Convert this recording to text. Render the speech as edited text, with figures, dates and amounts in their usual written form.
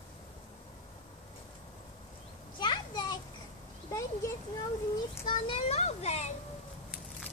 Dziadek będziesz miał zniszczony rower.